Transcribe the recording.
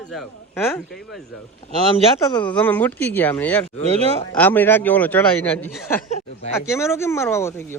હે, આમ જાતા હતા તો તમે મુટકી ગયા અમને યાર. જોજો, આમ રાખજો, ઓલો ચડાવી ના. આ કેમેરો કેમ મારો આવો થઈ ગયો?